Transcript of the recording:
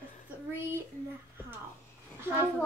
3 and a half.